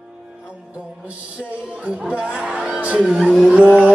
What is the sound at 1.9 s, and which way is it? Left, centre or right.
Speech, centre.